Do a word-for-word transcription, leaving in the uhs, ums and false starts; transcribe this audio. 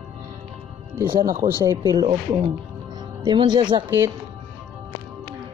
Di sana ko siya i-peel off. Oh. Di man siya sakit.